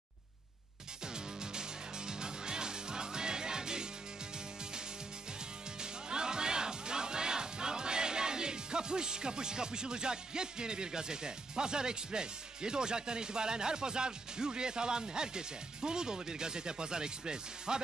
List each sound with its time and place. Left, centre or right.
1.0 s music: right
5.8 s speech: right